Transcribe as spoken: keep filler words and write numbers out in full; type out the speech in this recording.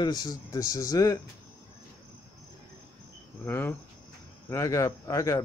This is this is it. You know? And I got I got.